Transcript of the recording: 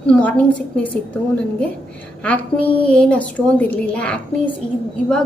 Morning sickness ಇತ್ತು ನನಗೆ. Acne ಏನು ಅಷ್ಟೊಂದು ಇರಲಿಲ್ಲ. ಆ್ಯಕ್ನೀಸ್ ಇವಾಗ.